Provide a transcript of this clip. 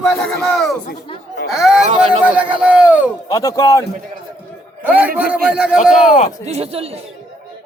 কতক্ষণ? 240।